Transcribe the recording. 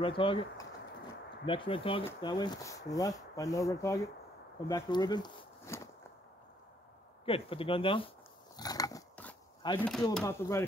Red target. Next red target, that way, to the left, find another red target. Come back to ribbon. Good, put the gun down. How'd you feel about the red?